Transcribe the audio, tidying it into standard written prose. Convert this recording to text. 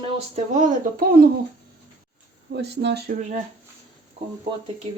Вони остивали до повного. Ось наші вже компотики.